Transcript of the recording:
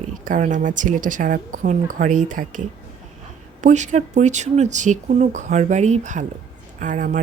কারণ আমার ছেলেটা সারাক্ষণ ঘরেই থাকে। পরিষ্কার পরিচ্ছন্ন যে কোনো ঘরবাড়িই ভালো। আর আমার